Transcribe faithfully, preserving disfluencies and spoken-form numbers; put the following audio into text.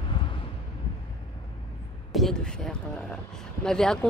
Bien de faire. Euh, on m'avait accompagné.